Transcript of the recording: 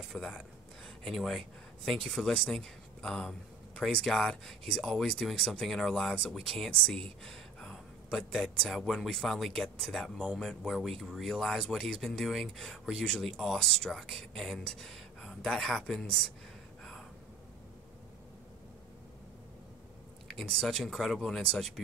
For that. Anyway, thank you for listening. Praise God. He's always doing something in our lives that we can't see, but that when we finally get to that moment where we realize what He's been doing, we're usually awestruck. And that happens in such incredible and in such beautiful